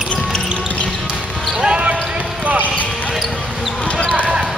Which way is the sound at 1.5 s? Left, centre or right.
Right.